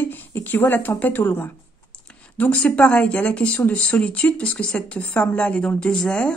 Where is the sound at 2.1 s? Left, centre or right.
Centre.